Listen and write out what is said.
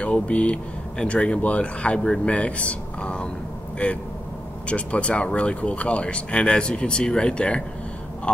OB and Dragonblood hybrid mix. It just puts out really cool colors. And as you can see right there,